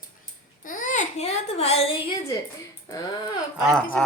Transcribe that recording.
হ্যাঁ, তো ভালো লেগেছে।